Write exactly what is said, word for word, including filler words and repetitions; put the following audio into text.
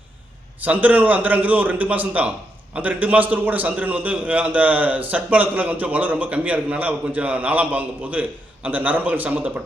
சந்திரன் அந்தரங்கிறது ஒரு ரெண்டு மாதம் தான். அந்த ரெண்டு மாதத்துல கூட சந்திரன் வந்து அந்த சட்பலத்தில் கொஞ்சம் வலு ரொம்ப கம்மியாக இருக்கனால அவர் கொஞ்சம் நாலாம் பாங்கும் போது அந்த நரம்புகள் சம்மந்தப்பட்ட.